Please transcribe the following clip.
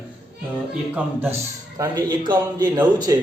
એકમ 10, કારણ કે એકમ જે 9 છે.